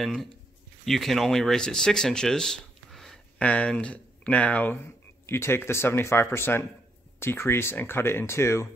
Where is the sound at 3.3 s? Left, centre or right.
Left.